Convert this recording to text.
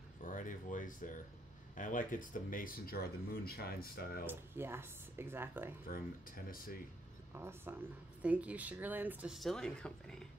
Variety of ways there. I like it's the mason jar, the moonshine style. Yes, exactly. From Tennessee. Awesome. Thank you, Sugarlands Distilling Company.